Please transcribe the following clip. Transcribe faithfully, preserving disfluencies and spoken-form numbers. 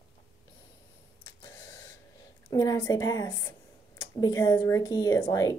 I'm gonna have to say pass because Ricky is like